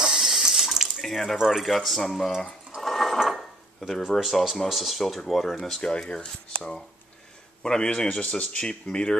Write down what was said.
And I've already got some of the reverse osmosis filtered water in this guy here. So what I'm using is just this cheap meter.